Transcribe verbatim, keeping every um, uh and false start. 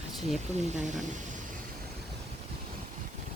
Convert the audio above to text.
아주 예쁩니다. 이런.